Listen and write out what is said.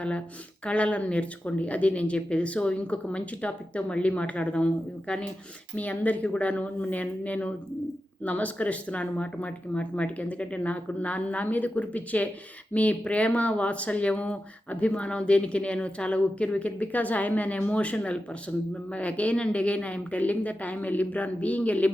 కళలను నేర్చుకోండి. అది నేను చెప్పేది. సో ఇంకొక మంచి టాపిక్తో మళ్ళీ మాట్లాడదాము. కానీ మీ అందరికీ కూడాను నేను నమస్కరిస్తున్నాను మాట మాటికి మాట మాటికి. ఎందుకంటే నాకు నా మీద కురిపించే మీ ప్రేమ, వాత్సల్యము, అభిమానం దేనికి నేను చాలా ఉక్కిరి బిక్కిరి, because I'm an emotional person. Again and again I'm telling that I'm a Libran. Being a